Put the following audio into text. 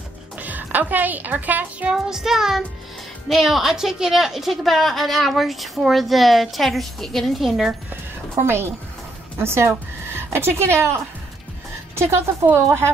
Okay, our casserole is done. Now, I took it out. It took about an hour for the taters to get good and tender for me. And so, I took it out, took out the foil. I have